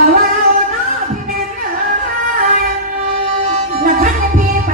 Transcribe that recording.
ว่าน้องพี่แม่นเอ้ย ละคันพี่ไป